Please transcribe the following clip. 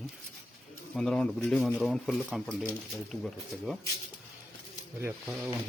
ಒಂದು round building, ಒಂದು round full compound light ಬರುತ್ತೆ ಇದು. ಬರೀ ಅಕ್ಕ ಒಂದು.